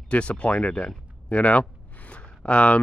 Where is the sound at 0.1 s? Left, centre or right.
Left.